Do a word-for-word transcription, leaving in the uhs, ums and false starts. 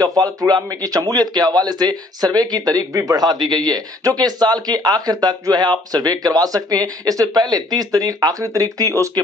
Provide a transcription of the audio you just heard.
कफालत programme में की शमूलियत के हवाले से सर्वे की तारीख भी बढ़ा दी गई है, जो कि इस साल के आखिर तक जो है आप सर्वे करवा सकते हैं। इससे पहले तीस तारीख आखिरी तारीख थी, उसके।